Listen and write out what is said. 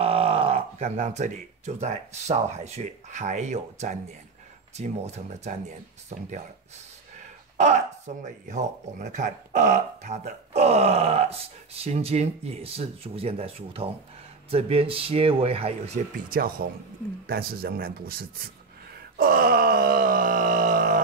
刚刚这里就在少海穴还有粘连，筋膜层的粘连松掉了。松了以后，我们来看，它的心经也是逐渐在疏通，这边些微还有些比较红，但是仍然不是紫。